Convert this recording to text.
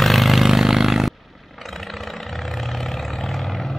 (no speech)